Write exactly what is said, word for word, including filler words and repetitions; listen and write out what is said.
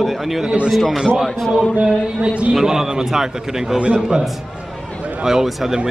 I knew that they were strong on the bike, so when one of them attacked, I couldn't go with them, but I always had them with.